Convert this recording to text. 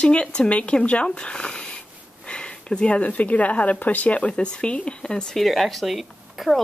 It to make him jump because he hasn't figured out how to push yet with his feet, and his feet are actually curled.